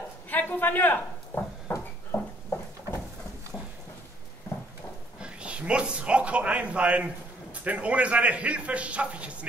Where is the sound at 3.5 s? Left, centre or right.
Centre.